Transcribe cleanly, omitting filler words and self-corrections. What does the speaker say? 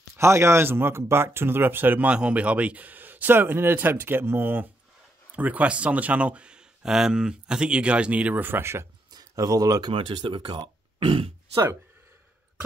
Hi guys, and welcome back to another episode of My Hornby Hobby. So, in an attempt to get more requests on the channel, I think you guys need a refresher of all the locomotives that we've got. So,